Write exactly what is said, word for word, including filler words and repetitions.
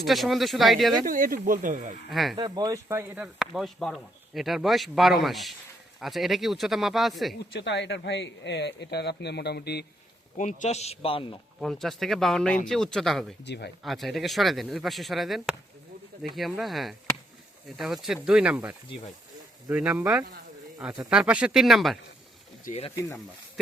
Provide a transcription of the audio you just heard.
এটা সম্বন্ধে শুধু আইডিয়া দেন। এটুকু এটুকু বলতে হবে ভাই। হ্যাঁ। এটার বয়স ভাই, এটার বয়স বারো মাস। এটার বয়স বারো মাস। আচ্ছা, এটা কি উচ্চতা মাপা আছে? উচ্চতা এটার ভাই, এ, এটার আপনি মোটামুটি পঞ্চাশ বাহান্ন। পঞ্চাশ থেকে বাউন্ন ইঞ্চি উচ্চতা হবে। জি ভাই। আচ্ছা, এটাকে সরাই দেন, ওই পাশে সরাই দেন, দেখি আমরা। হ্যাঁ, এটা হচ্ছে দুই নাম্বার। জি ভাই। দুই নাম্বার। আচ্ছা, তার পাশে তিন নাম্বার। জি, এটা তিন নাম্বার।